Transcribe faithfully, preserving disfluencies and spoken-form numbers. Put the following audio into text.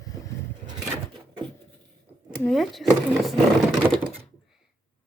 Ну, я чесно не знаю.